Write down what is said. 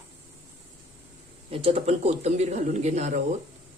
याच्यात आपण कोथिंबीर घालून घेणार आहोत.